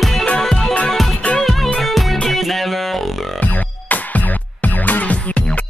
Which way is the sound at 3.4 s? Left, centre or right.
Left.